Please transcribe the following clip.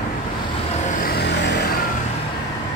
(no speech)